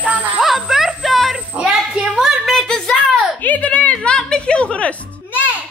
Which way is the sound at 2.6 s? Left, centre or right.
Centre.